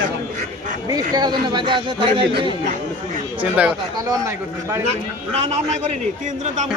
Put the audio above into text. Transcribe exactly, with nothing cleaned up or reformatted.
বিশ টাকার জন্য বাজে আছে, তাহলে চিন্তা তাহলে অন্যায় করছেন বাড়ি। না না, অন্যায় করিনি, তিন দিনের দাম।